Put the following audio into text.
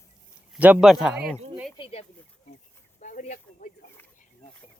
જબ્બર થા. નહીં થઈ જાય પેલું. બાવળિયા.